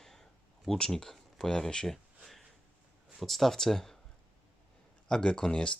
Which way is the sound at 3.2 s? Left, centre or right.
Centre.